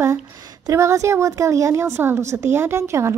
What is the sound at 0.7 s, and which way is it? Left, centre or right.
A woman's voice, right.